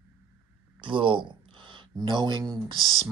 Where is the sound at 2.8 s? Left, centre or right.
Centre.